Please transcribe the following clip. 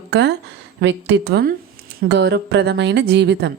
యొక్క వ్యక్తిత్వం, గౌరవప్రదమైన జీవితం.